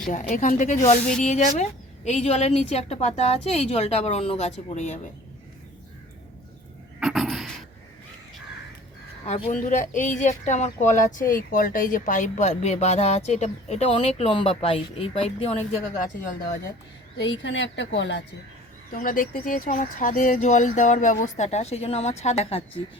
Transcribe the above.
এখান থেকে জল বেরিয়ে যাবে, এই জলের নিচে একটা পাতা আছে, এই জলটা আবার অন্য গাছে পড়ে যাবে। আর বন্ধুরা, এই যে একটা আমার কল আছে, এই কলটা এই যে পাইপ বাঁধা আছে, এটা অনেক লম্বা পাইপ, এই পাইপ দিয়ে অনেক জায়গা গাছে জল দেওয়া যায়। তো এইখানে একটা কল আছে। তোমরা দেখতে চেয়েছো আমার ছাদে জল দেওয়ার ব্যবস্থাটা, সেই জন্য আমার ছাদ দেখাচ্ছি।